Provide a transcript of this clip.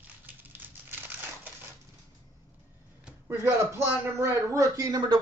We've got a Platinum Red rookie number to